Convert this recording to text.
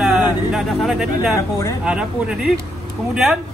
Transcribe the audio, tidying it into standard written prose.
Dah salah tadi dah dapur ni. Dapur tadi. Kemudian.